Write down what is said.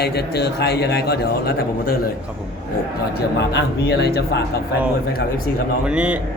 จะเจอใครยังไงก็เดี๋ยวแล้วแต่โปรโมเตอร์เลย ครับผม โอ้ยอดเยี่ยมมากอ่ะมีอะไรจะฝากกับแฟนมวยแฟนคลับ FC ครับน้อง วันนี้